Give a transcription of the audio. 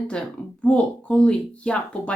Бо коли я побачила